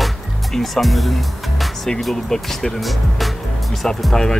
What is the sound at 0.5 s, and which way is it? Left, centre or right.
Speech, centre.